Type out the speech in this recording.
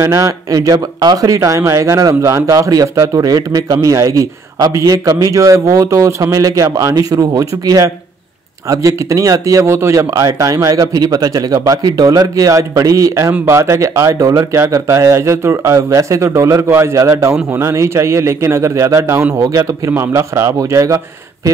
है ना, जब आखिरी टाइम आएगा ना, रमज़ान का आखिरी हफ्ता, तो रेट में कमी आएगी। अब ये कमी जो है वो तो समझ ले कि अब आनी शुरू हो चुकी है। अब ये कितनी आती है वो तो जब टाइम आएगा फिर ही पता चलेगा। बाकी डॉलर की आज बड़ी अहम बात है कि आज डॉलर क्या करता है। आज तो वैसे तो डॉलर को आज ज़्यादा डाउन होना नहीं चाहिए, लेकिन अगर ज़्यादा डाउन हो गया तो फिर मामला ख़राब हो जाएगा। फिर।